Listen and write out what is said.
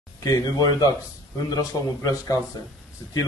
Okej, nu var det dags. 100 slag mot bröstcancer. Se till.